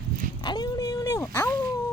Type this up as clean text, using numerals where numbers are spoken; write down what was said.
เร็วเร็วเร็วเอ้า